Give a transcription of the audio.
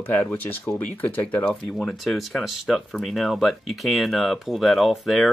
Pad, which is cool, but you could take that off if you wanted to. It's kind of stuck for me now, but you can pull that off there.